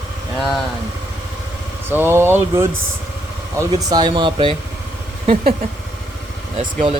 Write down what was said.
Yan. So, all goods. All goods tayo, mga pre. Let's go.